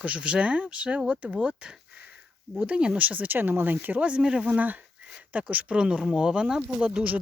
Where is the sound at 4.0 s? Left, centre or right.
Right.